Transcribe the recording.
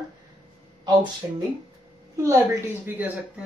Outstanding liabilities भी कह सकते हैं।